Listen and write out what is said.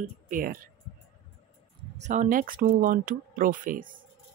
Pair. So next move on to prophase.